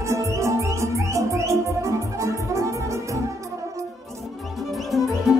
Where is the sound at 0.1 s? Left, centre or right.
Right.